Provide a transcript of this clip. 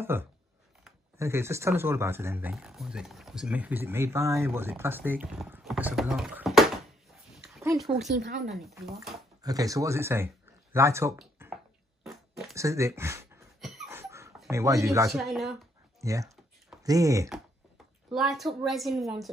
Okay, just tell us all about it then, mate. What is it? Was it made? Who's it made by? What is it? Plastic? Let's have a look. I spent £14 on it, to be honest. Okay, so what does it say? Light up. So it. I mean, why do you light up? China. Yeah. There. Light up resin ones.